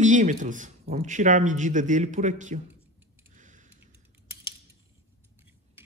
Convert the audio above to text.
Milímetros. Vamos tirar a medida dele por aqui, ó.